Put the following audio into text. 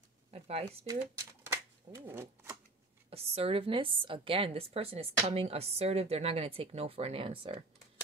Advice, Spirit. Ooh. Assertiveness. Again, this person is coming assertive. They're not going to take no for an answer.